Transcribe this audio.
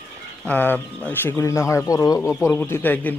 সেগুলি না হয় পরবর্তীতে একদিন।